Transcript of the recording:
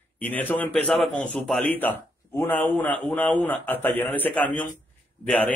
Y Nelson empezaba con su palita, una a una, una a una, hasta llenar ese camión de arena.